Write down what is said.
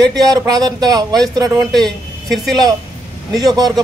కేటీఆర్ ప్రాధాన్యత వహిస్తున్నటువంటి సిరిసిల్ల నియోజకవర్గ.